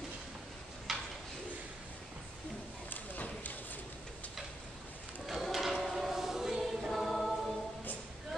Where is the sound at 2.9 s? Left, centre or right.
Left.